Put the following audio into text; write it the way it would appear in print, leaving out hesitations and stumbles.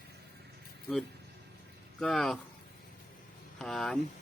อึด 9 ฐาน